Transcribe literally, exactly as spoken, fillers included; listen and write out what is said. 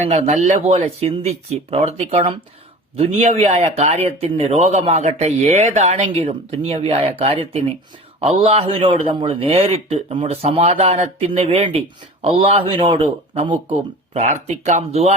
നിങ്ങൾ നല്ലപോലെ ചിന്തിച്ച് പ്രവർത്തിക്കണം. ദുനിയവിയായ കാര്യത്തിന്, രോഗമാകട്ടെ ഏതാണെങ്കിലും, ദുനിയവിയായ കാര്യത്തിന് അള്ളാഹുവിനോട് നമ്മൾ നേരിട്ട് നമ്മുടെ സമാധാനത്തിന് വേണ്ടി അള്ളാഹുവിനോട് നമുക്ക് പ്രാർത്ഥിക്കാം, ദുആ.